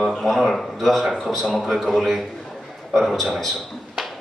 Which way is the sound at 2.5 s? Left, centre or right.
Centre.